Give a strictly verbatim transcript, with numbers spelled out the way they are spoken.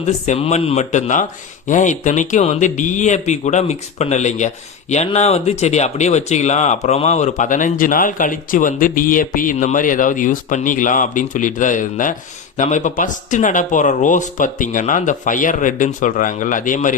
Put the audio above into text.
வந்து செம்மண் மட்டும்தான். ஏன் இத்தனைக்கும் வந்து டிஏபி கூட மிக்ஸ் பண்ணலைங்க. ஏன்னா வந்து சரி அப்படியே வச்சுக்கலாம், அப்புறமா ஒரு பதினஞ்சு நாள் கழித்து வந்து டிஏபி இந்த மாதிரி ஏதாவது யூஸ் பண்ணிக்கலாம் அப்படின்னு சொல்லிட்டு தான் இருந்தேன். நம்ம இப்போ ஃபஸ்ட்டு நட போகிற ரோஸ் பார்த்தீங்கன்னா அந்த ஃபயர் ரெட்டுன்னு சொல்கிறாங்கல்ல, அதே மாதிரி.